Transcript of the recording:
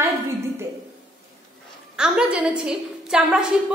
আয় বৃদ্ধিতে। আমরা জেনেছি চামড়া শিল্প।